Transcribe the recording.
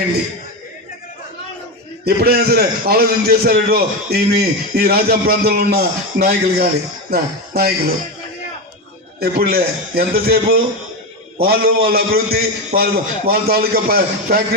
ఎప్పుడైనా సరే ఆలోచన చేశారేటో ఈ రాజాం ప్రాంతంలో ఉన్న నాయకులు కానీ నాయకులు ఎప్పుడులే ఎంతసేపు వాళ్ళు వాళ్ళ అభివృద్ధి, వాళ్ళ తాలూకా ఫ్యాక్టరీ.